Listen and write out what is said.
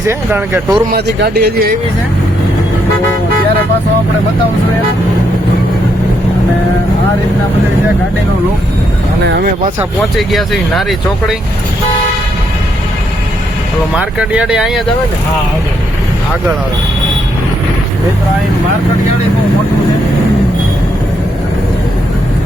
છે, કારણ કે ટૂરમાંથી ગાડી હજી આવી છે, તો ત્યારે પાછો આપણે બતાવશું એને. અને આ રીતના બધી છે ગાડીનો લુક. અને અમે પાછા પહોંચી ગયા છીએ નારી ચોકડી. હવે માર્કેટ યાર્ડ અહીંયા જ આવે ને? હા, આગળ. આગળ આવે. મિત્રો, અહીં માર્કેટ યાર્ડ બહુ મોટું છે.